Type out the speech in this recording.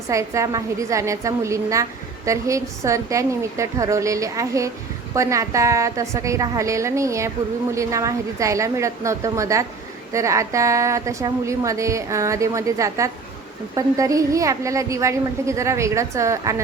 असायचा माहेरी जाण्याचा मुलींना, तर हे सण त्यानिमित्त ठरवलेले आहे. पण आता तसं काही राहिलेलं नाही आहे. पूर्वी मुलींना माहेरी जायला मिळत नव्हतं मधात, तर आता तशा मुलीमध्ये अधेमध्ये जातात. पण तरीही आपल्याला दिवाळी म्हटलं की जरा वेगळंच आनंद.